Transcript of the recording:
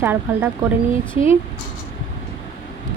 চার ফালটা করে নিয়েছি।